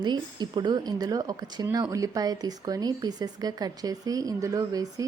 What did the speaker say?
ఇప్పుడు ఇందులో ఒక చిన్న ఉల్లిపాయ తీసుకొని పీసెస్గా కట్ చేసి ఇందులో వేసి.